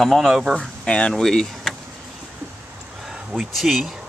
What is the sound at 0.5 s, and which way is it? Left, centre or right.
Speech, centre.